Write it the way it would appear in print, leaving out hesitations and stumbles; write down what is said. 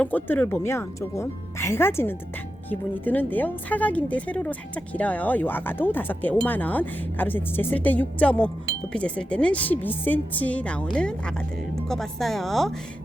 꽃들을 보면 조금 밝아지는 듯한 기분이 드는데요. 사각인데 세로로 살짝 길어요. 요 아가도 5개 5만원, 가로센치 쟀을 때 6.5, 높이 쟀을 때는 12cm 나오는 아가들 묶어봤어요.